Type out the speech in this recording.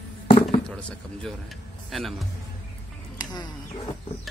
ये थोड़ा सा कमज़ोर है, है ना माँ? हाँ।